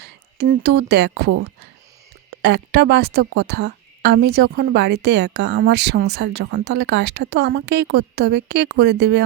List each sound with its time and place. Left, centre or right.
0.0 s a woman's voice: right
2.4 s speech: right